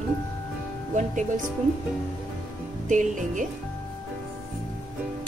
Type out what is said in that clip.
1 tablespoon तेल लेंगे।